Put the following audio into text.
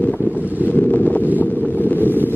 (no speech)